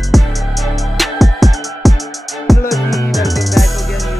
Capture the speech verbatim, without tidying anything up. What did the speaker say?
چلو جی، welcome back ہو گیا۔